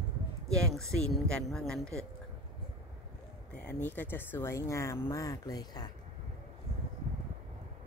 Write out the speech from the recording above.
แย่งซีนกันว่างั้นเถอะ แต่อันนี้ก็จะสวยงามมากเลยค่ะ